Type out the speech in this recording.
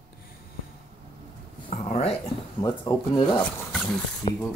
All right, let's open it up and see what